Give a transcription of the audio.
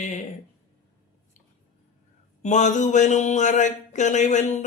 மதுவெனும் அரக்கனை வென்ற.